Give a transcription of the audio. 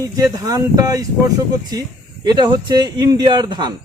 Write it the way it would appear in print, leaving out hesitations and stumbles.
যে ধানটা স্পর্শ করছি এটা হচ্ছে ইন্ডিয়ার ধান।